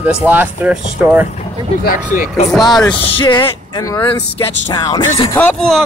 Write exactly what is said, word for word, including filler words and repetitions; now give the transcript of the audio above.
This last thrift store. I think there's actually a couple. It's loud as shit, and we're in Sketchtown. There's a couple of